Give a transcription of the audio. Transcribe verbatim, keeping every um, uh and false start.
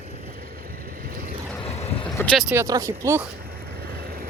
Почистив я трохи плуг.